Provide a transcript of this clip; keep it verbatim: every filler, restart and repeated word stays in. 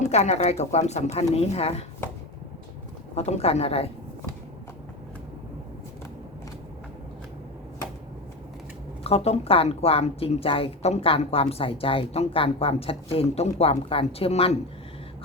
ต้องการอะไรกับความสัมพันธ์นี้คะ เขาต้องการอะไร เขาต้องการความจริงใจ ต้องการความใส่ใจ ต้องการความชัดเจน ต้องความการเชื่อมั่น